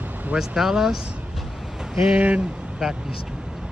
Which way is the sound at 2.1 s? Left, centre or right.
Right.